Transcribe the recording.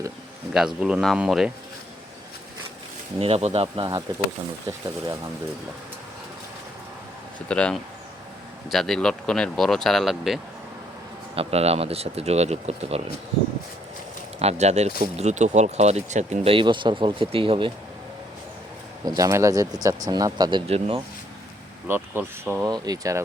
গাছগুলো নাম মরে নিরাপদে আপনার হাতে পৌঁছানোর চেষ্টা করি আলহামদুলিল্লাহ। সুতরাং যাদের লটকনের বড় চারা লাগবে আপনারা আমাদের সাথে যোগাযোগ করতে পারবেন। আর যাদের খুব দ্রুত ফল খাওয়ার ইচ্ছা কিংবা এই বছর ফল খেতেই হবে, ঝামেলা যেতে চাচ্ছেন না, তাদের জন্য লটকন সহ এই চারা।